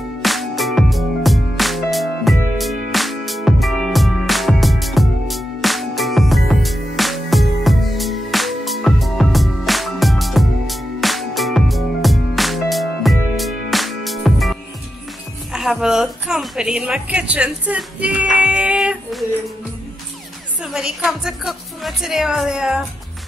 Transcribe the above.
I have a little company in my kitchen today. Somebody come to cook for me today earlier.